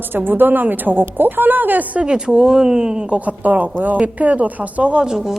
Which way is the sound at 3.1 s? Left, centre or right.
Right.